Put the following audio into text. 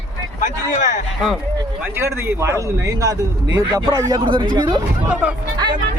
మంచిది మంచిగా వాళ్ళు నయం కాదు. మీరు చెప్పరా అయ్యా గుడి గురించి మీరు?